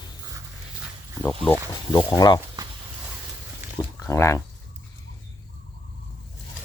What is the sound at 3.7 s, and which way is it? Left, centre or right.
Speech, centre.